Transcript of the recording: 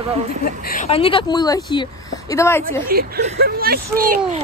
Они как мы лохи. И давайте. Лохи.